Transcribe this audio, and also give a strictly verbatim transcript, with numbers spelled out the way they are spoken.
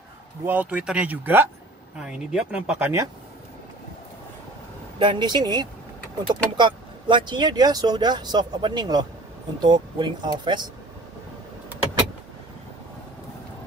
Dual tweeternya juga. Nah, ini dia penampakannya. Dan di sini untuk membuka lacinya dia sudah soft opening loh untuk Wuling Alphard.